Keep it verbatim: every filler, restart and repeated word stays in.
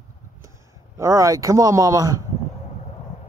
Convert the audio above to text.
All right, come on, Mama.